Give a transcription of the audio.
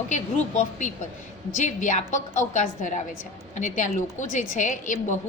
Okay, group of people, જે વ્યાપક અવકાશ ધરાવે છે અને ત્યાં લોકો જે છે એ બહુ.